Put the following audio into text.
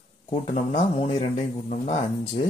கூட்டினோம்னா 3 2ஐயும் கூட்டினோம்னா 5.